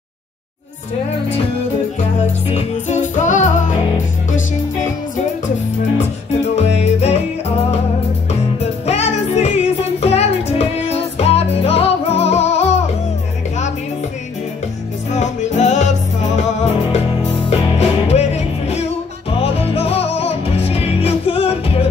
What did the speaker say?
Stare into the galaxies afar, wishing things were different than the way they are. But fantasies and fairy tales have it all wrong, and it got me to singing this lonely love song. Waiting for you all along, wishing you could hear.